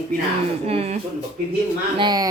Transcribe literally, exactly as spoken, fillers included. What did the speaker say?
ปีหน้าก็สูงสุดบักพิมพ์ๆมาก แน่